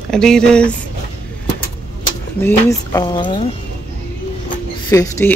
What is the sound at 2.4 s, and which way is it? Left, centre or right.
Speech, centre.